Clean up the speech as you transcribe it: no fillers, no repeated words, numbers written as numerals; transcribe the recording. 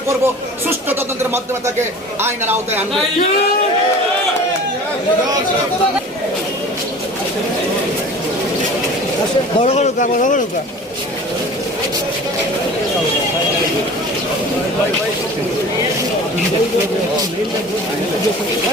করব, সুষ্ঠু তদন্তের মাধ্যমে তাকে আইনের আওতায় আনবে। বড় করো, বড় করো।